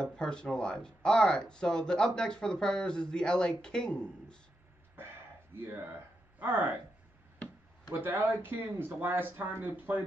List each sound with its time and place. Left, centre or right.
0.0 s speech: centre
5.6 s speech: right
7.9 s speech: right